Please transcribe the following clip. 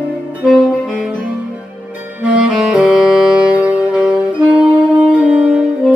(no speech)